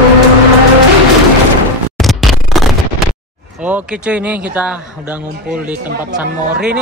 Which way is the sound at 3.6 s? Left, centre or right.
Centre.